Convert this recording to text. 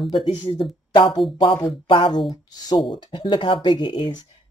But this is the double bubble barrel sword. Look how big it is.